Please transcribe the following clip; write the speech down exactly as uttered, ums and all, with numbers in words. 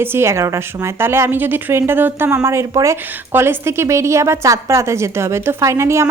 এগারোটার সময়। তাহলে আমি যদি ট্রেনটা ধরতাম, আমার এরপরে কলেজ থেকে বেরিয়ে আবার চাঁদপাড়াতে যেতে হবে। তো ফাইনালি আমার।